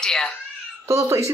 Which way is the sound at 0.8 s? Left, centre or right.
Right.